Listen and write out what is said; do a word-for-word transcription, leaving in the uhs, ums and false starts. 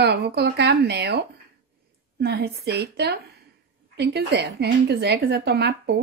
Ó, vou colocar mel na receita. Quem quiser, quem não quiser, quiser tomar puro.